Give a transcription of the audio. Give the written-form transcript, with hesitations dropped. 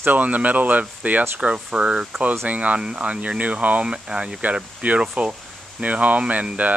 Still in the middle of the escrow for closing on your new home. You've got a beautiful new home, and